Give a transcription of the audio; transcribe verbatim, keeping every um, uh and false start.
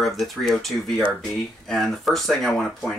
Of the three oh two V R B, and the first thing I want to point